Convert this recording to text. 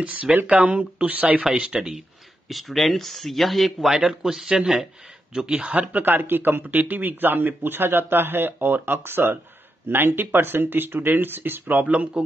Welcome to SciFi Study. Students, यह एक viral question है जो कि हर प्रकार के कॉम्पिटिटिव एग्जाम में पूछा जाता है और अक्सर 90% स्टूडेंट्स इस प्रॉब्लम को